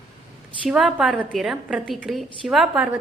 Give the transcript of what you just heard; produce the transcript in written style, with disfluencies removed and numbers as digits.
ಶಿವ ಪಾರ್ವತಿಯರ ಪ್ರತಿಕ್ರಿಯೆ. ಶಿವ ಪಾರ್ವತಿ.